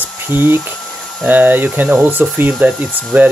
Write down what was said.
Peak. You can also feel that it's very